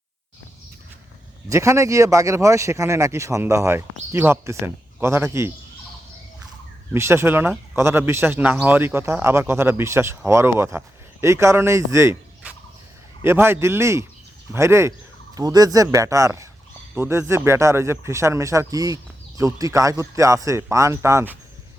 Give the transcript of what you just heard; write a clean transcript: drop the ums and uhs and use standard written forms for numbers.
যেখানে গিয়ে বাঘের ভয় সেখানে নাকি সন্ধ্যা হয়। কি ভাবতেছেন? কথাটা কি বিশ্বাস হলো না? কথাটা বিশ্বাস না হওয়ারই কথা, আবার কথাটা বিশ্বাস হওয়ারও কথা। এই কারণেই যে এ ভাই দিল্লি ভাইরে, তোদের যে ব্যাটার ওই যে ফেসার মেশার কি করতে কাজ করতে আসে, পান টান।